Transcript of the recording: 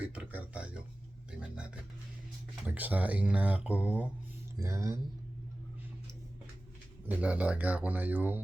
Prepare tayo. Tingnan natin. Nagsaing na ako. Yan. Nilalaga ko na yung